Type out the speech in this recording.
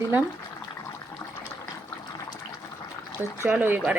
দিলাম। তো চলো এবার।